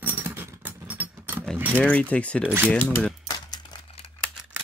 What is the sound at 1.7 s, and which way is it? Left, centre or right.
Speech, centre.